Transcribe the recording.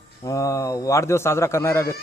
वाढदिवस साजरा करणाऱ्या व्यक्ती.